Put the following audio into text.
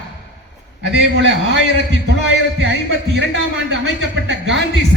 அதே போல 1952ஆம் ஆண்டு அமைக்கப்பட்ட காந்தி.